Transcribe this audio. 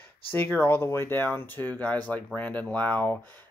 Seager all the way down to guys like Brandon Lowe.